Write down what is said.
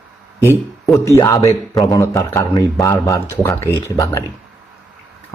এই অতি আবেগ প্রবণতার কারণেই বারবার ধোঁকা খেয়েছে বাঙালি।